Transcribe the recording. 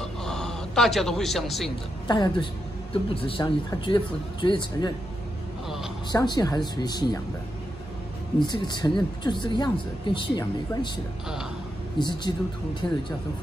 大家都会相信的。大家都不止相信，他绝对承认。相信还是属于信仰的。你这个承认就是这个样子，跟信仰没关系的。你是基督徒、天主教徒。